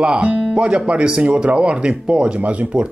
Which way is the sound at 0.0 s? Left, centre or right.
Right.